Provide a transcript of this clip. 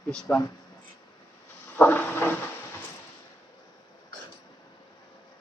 Fish pond.